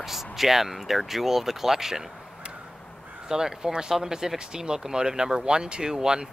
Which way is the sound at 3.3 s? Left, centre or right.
Centre.